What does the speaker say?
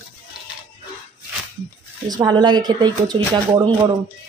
বেশ ভালো লাগে খেতে এই কচুরিটা, গরম গরম।